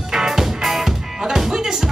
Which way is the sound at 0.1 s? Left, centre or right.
Centre.